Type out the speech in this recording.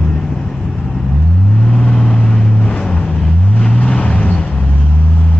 (no speech)